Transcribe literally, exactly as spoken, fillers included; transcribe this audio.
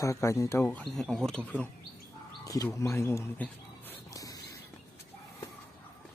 Ta kainwi tabuk ongkhor tongphiro kiru ma hingo hingke.